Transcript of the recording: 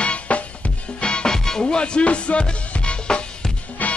What you say?